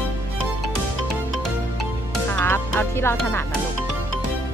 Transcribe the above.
ครับ เอาที่เราถนัดนะลูก